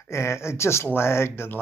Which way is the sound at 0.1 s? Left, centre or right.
Left.